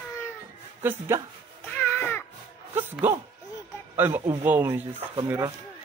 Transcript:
Kusga. Kusga. Ay, mauwaw man siya sa kamera.